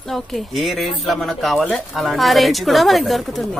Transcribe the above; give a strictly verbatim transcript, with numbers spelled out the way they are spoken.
Okay. ఏ range లో మనకు కావాలి అలాంటి ఆ రేంజ్ కూడా మనకి దొరుకుతుంది.